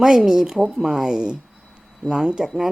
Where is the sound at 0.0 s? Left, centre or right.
Centre.